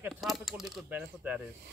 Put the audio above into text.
A topical liquid band, that's what that is.